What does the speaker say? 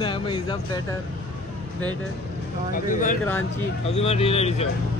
Is better, better, crunchy. Everyone really deserve.